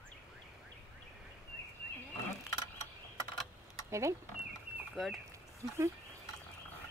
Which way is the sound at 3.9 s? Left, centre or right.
Right.